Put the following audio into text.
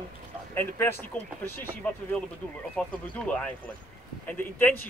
En de pers die komt precies zien wat we wilden bedoelen, of wat we bedoelen eigenlijk. En de intentie.